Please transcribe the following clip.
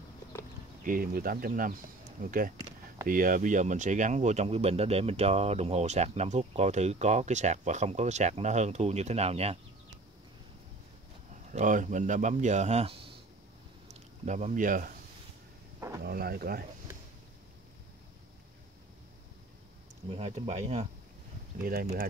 Kia 18.5. Ok. Thì bây giờ mình sẽ gắn vô trong cái bình đó để mình cho đồng hồ sạc 5 phút, coi thử có cái sạc và không có cái sạc nó hơn thua như thế nào nha. Rồi mình đã bấm giờ ha. Đã bấm giờ. Rồi lại coi. 12.7 ha. Ghi đây 12.